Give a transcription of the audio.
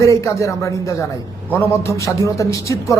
এই কাজের আমরা নিন্দা জানাই। গণমাধ্যম স্বাধীনতা নিশ্চিত করা।